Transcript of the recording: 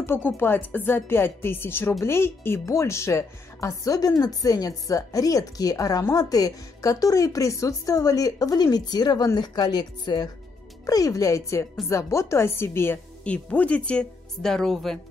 Покупать за 5000 рублей и больше. Особенно ценятся редкие ароматы, которые присутствовали в лимитированных коллекциях. Проявляйте заботу о себе и будете здоровы!